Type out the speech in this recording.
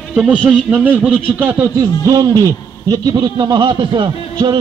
Тому що на них будуть чекати оці зомбі, які будуть намагатися через.